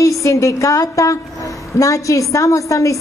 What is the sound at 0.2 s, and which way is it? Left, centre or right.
A woman's voice, left.